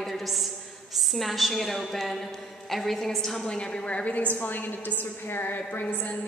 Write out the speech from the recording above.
They're just smashing it open. Everything is tumbling everywhere. Everything's falling into disrepair. It brings in